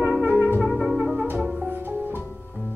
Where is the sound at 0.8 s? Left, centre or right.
Centre.